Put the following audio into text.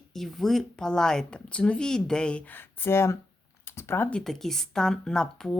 І ви палаєте. Це нові ідеї, це справді такий стан наповнення.